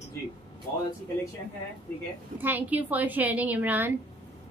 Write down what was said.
जी, बहुत अच्छी कलेक्शन है, ठीक है। Thank you for sharing, Imran.